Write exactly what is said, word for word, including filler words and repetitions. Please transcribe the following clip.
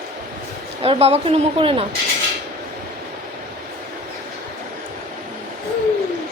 এবার বাবাকে নমো করে না।